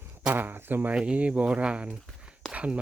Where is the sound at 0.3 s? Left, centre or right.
Right.